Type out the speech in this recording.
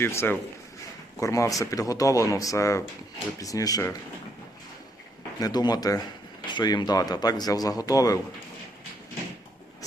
Все, корма все підготовлено, все вже пізніше не думати, що їм дати. А так взяв, заготовив.